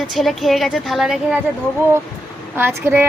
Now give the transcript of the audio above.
ছেলে খেয়ে গেছে, থালা রেখে গেছে, ধোবো। আজকের।